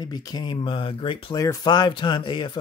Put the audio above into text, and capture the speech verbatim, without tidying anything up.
He became a great player, five-time A F L.